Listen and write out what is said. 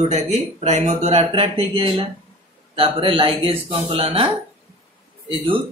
ଯୋଉଟା କି ପ୍ରାଇମର ଦ୍ୱାରା ଆଟ୍ରାକ୍ଟ ହେଇକି ଆଇଲା। ତାପରେ ଲାଇଗେଜ କଣ କଲା ନା, ଏଇ ଯୋଉ